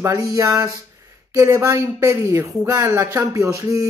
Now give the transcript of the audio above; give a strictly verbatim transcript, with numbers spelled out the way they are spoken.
Minusvalías que le va a impedir jugar la Champions League.